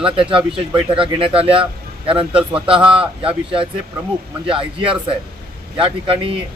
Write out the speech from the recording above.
त्याच्या विशेष बैठका घेण्यात आल्या. त्यानंतर स्वतः या विषयाचे प्रमुख म्हणजे IGR साहेब या ठिकाणी.